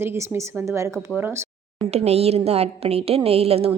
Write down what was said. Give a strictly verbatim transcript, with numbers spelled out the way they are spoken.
கிஸ்மிஸ் வந்து வறுக்க போகிறோம். வந்துட்டு நெய் இருந்தால் ஆட் பண்ணிவிட்டு நெய்யிலேருந்து.